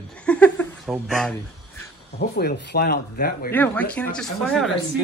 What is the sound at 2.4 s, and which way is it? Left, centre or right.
Speech, left.